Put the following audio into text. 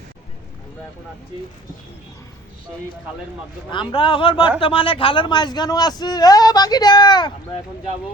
আমরা এখন আছি সেই খালের মাধ্যমে। আমরা এখন বর্তমানে খালের মাঝখানেও আছি। এ বাকিটা আমরা এখন যাব।